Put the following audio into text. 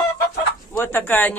Вот такая.